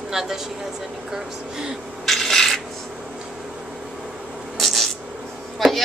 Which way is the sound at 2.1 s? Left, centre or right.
Centre.